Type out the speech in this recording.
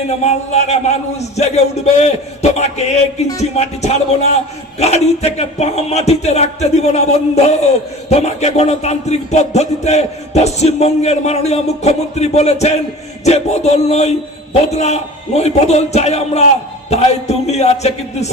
মালদার মানুষ জেগে উঠবে, তোমাকে এক ইঞ্চি মাটি ছাড়বো না, গাড়ি থেকে পা মাটিতে রাখতে দিব না বন্ধ। তোমাকে গণতান্ত্রিক পদ্ধতিতে পশ্চিমবঙ্গের মাননীয় মুখ্যমন্ত্রী বলেছেন যে বদল নয় বদলা নয়, বদল চাই আমরা। তাই তুমি আছে কিন্তু।